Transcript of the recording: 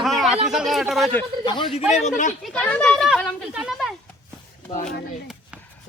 হ্যাঁ, আখরি চান্স আর একটা রয়েছে, এখনো জিতে নেই বন্ধুরা।